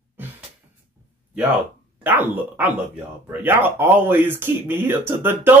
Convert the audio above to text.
Y'all, I love y'all, bro. Y'all always keep me here to the